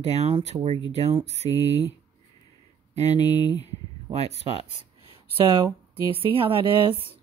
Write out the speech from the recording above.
Down to where you don't see any white spots. So, do you see how that is?